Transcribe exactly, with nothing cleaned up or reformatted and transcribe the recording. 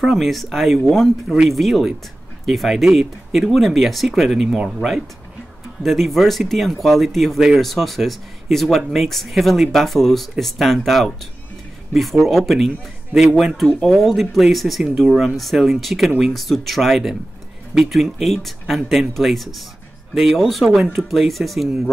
Promise I won't reveal it. If I did, it wouldn't be a secret anymore, right? The diversity and quality of their sauces is what makes Heavenly Buffaloes stand out. Before opening, they went to all the places in Durham selling chicken wings to try them, between eight and ten places. They also went to places in